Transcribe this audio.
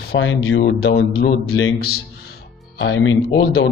Find your download links. I mean all